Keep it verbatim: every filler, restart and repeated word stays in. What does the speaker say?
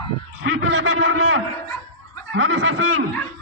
Smritilata Murmu, Manisha Singh.